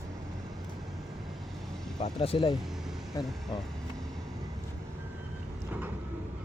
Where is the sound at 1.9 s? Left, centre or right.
Left.